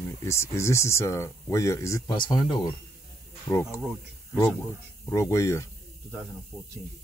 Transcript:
Is this a what year? Is it Pathfinder or Rogue? Rogue. Rogue. Rogue, what year? 2014.